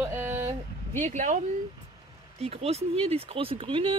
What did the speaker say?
Wir glauben, die großen hier, dieses große Grüne